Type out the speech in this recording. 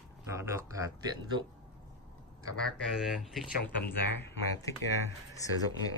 Nó được tiện dụng. Các bác thích trong tầm giá mà thích sử dụng những.